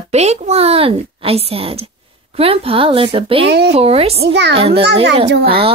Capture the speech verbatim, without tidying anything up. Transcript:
Big one, I said. Grandpa led the big horse and the little. 좋아.